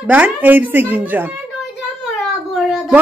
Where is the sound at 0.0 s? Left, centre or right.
Centre.